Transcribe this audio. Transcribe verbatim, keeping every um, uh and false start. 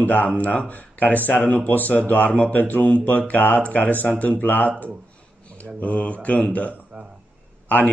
Condamnă, care seara nu pot să doarmă pentru un păcat care s-a întâmplat uh, când? Ani.